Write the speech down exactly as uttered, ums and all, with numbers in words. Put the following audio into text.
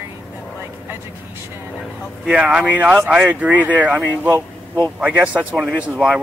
Than like education and health. Yeah, I mean, I, I agree there. I mean, well, well, I guess that's one of the reasons why.